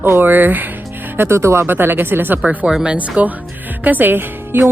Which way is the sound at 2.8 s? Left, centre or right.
Centre.